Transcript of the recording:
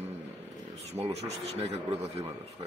στους Μολοσσούς στη συνέχεια του πρωταθλήματος.